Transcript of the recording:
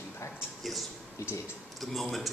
Impact? Yes. You did? The moment.